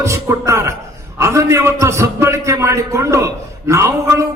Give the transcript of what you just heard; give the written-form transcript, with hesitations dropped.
ತೋರಿಸಿಕೊಟ್ಟಾರ. ಅದನ್ನ ಇವತ್ತು ಸದ್ಬಳಕೆ ಮಾಡಿಕೊಂಡು ನಾವುಗಳು.